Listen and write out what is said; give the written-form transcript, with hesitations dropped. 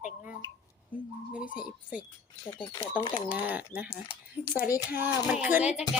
แต่งหน้า ไม่ได้ใช้เอฟเฟกต์แต่ต้องแต่งหน้านะคะ สวัสดีค่ะ มันขึ้น จาก